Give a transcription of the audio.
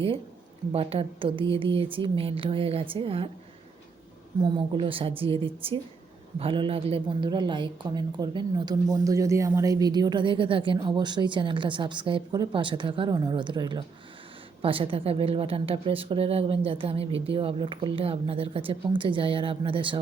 Butter তো দিয়ে দিয়েছি, মেল্ট হয়ে গেছে। আর মোমোগুলো সাজিয়ে দিচ্ছি। ভালো লাগলে বন্ধুরা লাইক কমেন্ট করবেন। নতুন বন্ধু যদি আমার এই ভিডিওটা দেখে থাকেন, অবশ্যই চ্যানেলটা সাবস্ক্রাইব করে পাশে থাকার অনুরোধ রইল। পাশে থাকা বেল বাটনটা প্রেস করে রাখবেন, যাতে আমি ভিডিও আপলোড করলে আপনাদের কাছে পৌঁছে যায় আর আপনাদের।